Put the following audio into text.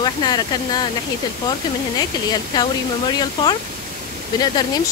وإحنا ركننا ناحية ال park من هناك اللي هي ال Cowrie Memorial Park، بنقدر نمشي.